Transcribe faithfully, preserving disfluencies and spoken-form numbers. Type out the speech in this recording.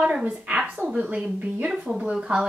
Water was absolutely beautiful blue color.